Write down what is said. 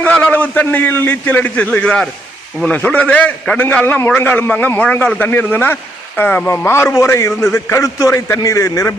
அளவு தண்ணியில் நீச்சல் அடித்து செல்கிறார். நான் சொல்றது கடுங்கால்னா முழங்காலும்பாங்க. முழங்கால் தண்ணி இருந்ததுன்னா மார்போரை இருந்தது, கழுத்துவரை தண்ணீர் நிரம்பி.